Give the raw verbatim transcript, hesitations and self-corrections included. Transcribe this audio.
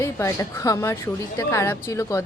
But আমার শরীরটা খারাপ ছিল।